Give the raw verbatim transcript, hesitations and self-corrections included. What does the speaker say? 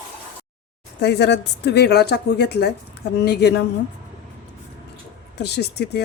ताई जरा वेगळा चाकू घेतला आहे, कारण निघेना म्हणून. तर शिस्तीत.